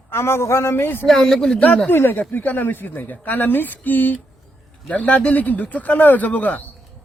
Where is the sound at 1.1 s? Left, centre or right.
Centre.